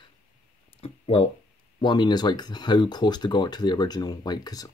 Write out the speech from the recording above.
Well, what I mean is like how close they got to the original, like, because